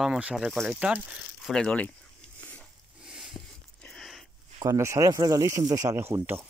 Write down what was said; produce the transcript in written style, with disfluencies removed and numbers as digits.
Vamos a recolectar Fredolí. Cuando sale Fredolí siempre sale junto.